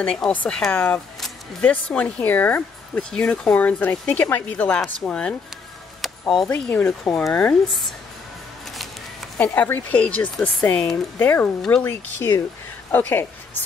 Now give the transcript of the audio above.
And they also have this one here with unicorns, and I think it might be the last one. All the unicorns. And every page is the same. They're really cute. Okay.